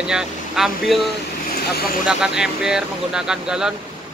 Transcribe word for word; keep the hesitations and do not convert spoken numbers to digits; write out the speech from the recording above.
Hanya ambil menggunakan ember, menggunakan galon.